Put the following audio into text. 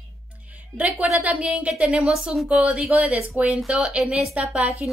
Recuerda también que tenemos un código de descuento en esta página.